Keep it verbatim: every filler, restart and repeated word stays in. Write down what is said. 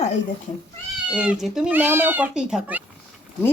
এই দেখেন, এই যে তুমি ম্যাও ম্যাও করতেই থাকো।